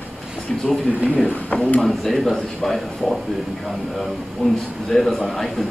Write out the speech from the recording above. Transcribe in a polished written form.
Es gibt so viele Dinge, wo man selber sich weiter fortbilden kann und selber seinen eigenen